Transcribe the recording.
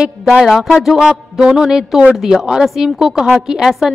एक दायरा था जो आप दोनों ने तोड़ दिया और असीम को कहा कि ऐसा।